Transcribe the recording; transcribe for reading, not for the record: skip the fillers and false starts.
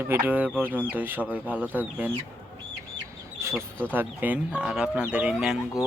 Video এ পর্যন্তই। সবাই ভালো থাকবেন, সুস্থ থাকবেন। আর আপনাদের এই ম্যাঙ্গো।